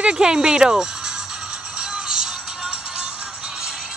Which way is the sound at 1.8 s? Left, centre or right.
Centre.